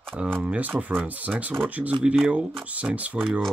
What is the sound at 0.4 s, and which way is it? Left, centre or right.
Speech, right.